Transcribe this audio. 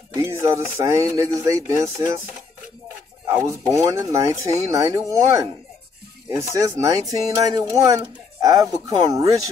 These are the same niggas they been since I was born in 1991. And since 1991, I've become richer.